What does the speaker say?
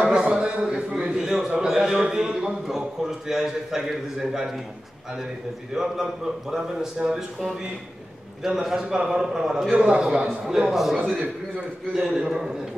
Λέω ότι ο coach Στυλιανίδης θα κέρδιζε κάτι αν έδειχνε βίντεο, απλά μπορεί να παίρνει σε ένα ρίσκο ότι ήταν να χάσει παραπάνω πράγματα. Και εγώ θα το κάνω. Απλώς διευκρίνησε ότι πιο διαφορετικά πράγματα.